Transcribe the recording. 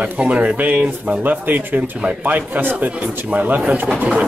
My pulmonary veins, my left atrium, through my bicuspid, into my left ventricle, through the